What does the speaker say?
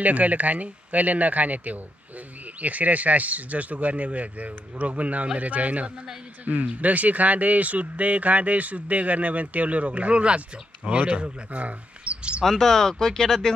कहिले कहिले खाने कहिले नखाने, त्यो एक्सर्साइज जस्तो गर्ने भए रोग पनि नआउने रहेछ होइन। रक्सी खाँदै सुत्दै खाँदै सुत्दै गर्ने भने त्यसले रोग लाग्छ। हो त। अन्त कोही केटा।